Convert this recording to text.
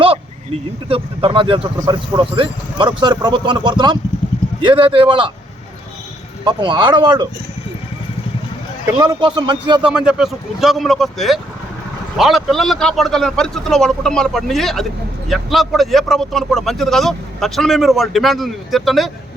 నీ ఇంటికి ధర్నా చేయాల్సి వస్తున్న పరిస్థితి కూడా వస్తుంది. మరొకసారి ప్రభుత్వాన్ని కోరుతున్నాం, ఏదైతే ఇవాళ పాపం ఆడవాళ్ళు పిల్లల కోసం మంచి చేద్దామని చెప్పేసి ఉద్యోగంలోకి వస్తే వాళ్ళ పిల్లల్ని కాపాడుకోలేని పరిస్థితుల్లో వాళ్ళ కుటుంబాలు పడినాయి. అది ఎట్లా కూడా ఏ ప్రభుత్వానికి కూడా మంచిది కాదు. తక్షణమే మీరు వాళ్ళ డిమాండ్లను తీర్చండి.